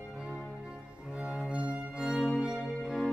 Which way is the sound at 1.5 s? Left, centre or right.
Right.